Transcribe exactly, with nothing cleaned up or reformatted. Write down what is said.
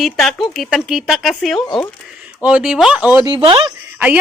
Kita ko, kitang-kita kasi oh. Oh, oh di ba? Oh, di ba? Ayan.